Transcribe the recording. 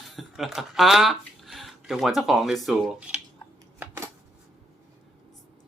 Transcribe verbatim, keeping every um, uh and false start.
จังหวะเจ้าของเลยสู่